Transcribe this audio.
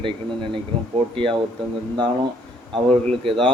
கிடைக்கணும்னு நினைக்கிறோம். போட்டியாக ஒருத்தவங்க இருந்தாலும் அவர்களுக்கு ஏதாவது.